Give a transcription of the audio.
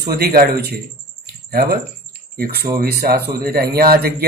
શોધી કાઢ્યું છે, બરાબર? 120 આ શોધી, એટલે અહીંયા આ જગ્યા.